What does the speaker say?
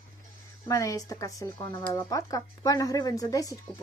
У мене є така силиконова лопатка. Буквально гривень за 10.